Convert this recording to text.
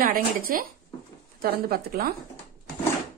அடங்கிடுச்சு. திறந்து பார்த்துக்கலாம்.